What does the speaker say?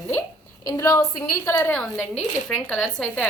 ఇందులో సింగిల్ కలరే ఉందండి, డిఫరెంట్ కలర్స్ అయితే.